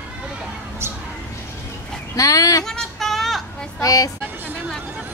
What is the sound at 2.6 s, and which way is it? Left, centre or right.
Female singing, centre.